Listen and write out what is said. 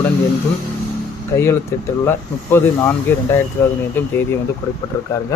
என்றும் கையெழுத்திட்டுள்ள 30/4/2020 என்றும் தேதியை வந்து குறிப்பிட்டிருக்காருங்க.